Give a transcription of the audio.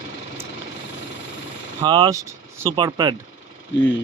First super pad.